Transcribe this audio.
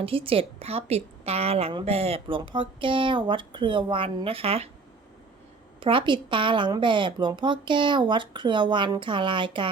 ที่ 7 พระปิดตาหลังแบบหลวงพ่อแก้ววัดเครือวันนะคะ พระปิดตาหลังแบบหลวงพ่อแก้ววัดเครือวันค่ะรายการ